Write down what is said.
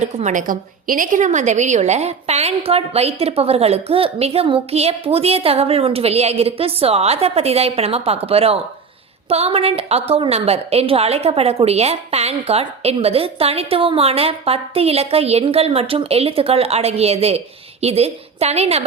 வணக்கம். இன்னைக்கு நம்ம அந்த வீடியோவில் பேன் கார்டு வைத்திருப்பவர்களுக்கு மிக முக்கிய புதிய தகவல் ஒன்று வெளியாகியிருக்கு. ஸோ அதை பற்றி தான் இப்போ நம்ம பார்க்க போகிறோம். Permanent account number என்று அழைக்கப்படக்கூடிய பேன் கார்டு என்பது தனித்துவமான 10 இலக்க எண்கள் மற்றும் எழுத்துக்கள் அடங்கியது. இது தனிநபர்.